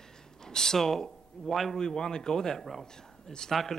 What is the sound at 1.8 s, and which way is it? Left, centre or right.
A woman's voice, left.